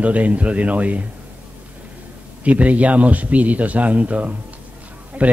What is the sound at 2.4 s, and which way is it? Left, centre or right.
Speech, right.